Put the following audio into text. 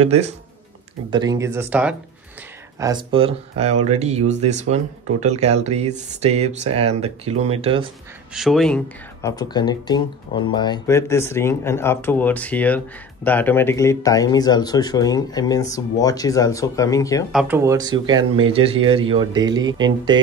This the ring is a start. As per I already use this one, total calories, steps and the kilometers showing after connecting on my with this ring. And afterwards here the automatically time is also showing, I means watch is also coming here. Afterwards you can measure here your daily intake.